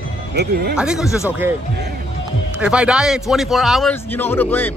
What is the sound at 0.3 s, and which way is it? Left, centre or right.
Speech, right.